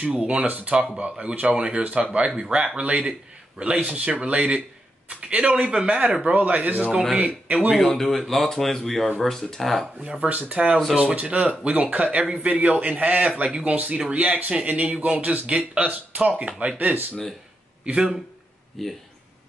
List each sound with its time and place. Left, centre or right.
0.1 s a man's voice: right
5.7 s a man's voice: right
7.8 s speech: centre
10.0 s a man's voice: right
14.7 s speech: right
16.6 s a man's voice: right
17.9 s speech: right
18.8 s speech: centre